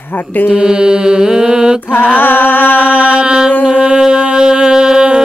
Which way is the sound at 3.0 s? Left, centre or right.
Right.